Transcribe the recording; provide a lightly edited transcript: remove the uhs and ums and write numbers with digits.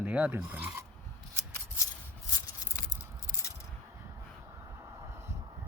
내야 된다.